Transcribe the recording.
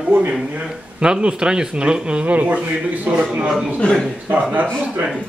Альбоме у меня... На одну страницу, на разворот. Можно и 40 на одну страницу. А, на одну страницу?